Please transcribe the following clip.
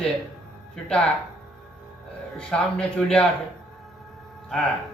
সেটা সামনে চলে আসে। হ্যাঁ।